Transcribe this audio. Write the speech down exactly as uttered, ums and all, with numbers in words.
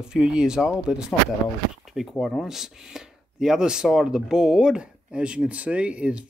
A few years old, but it's not that old, to be quite honest. The other side of the board, as you can see, is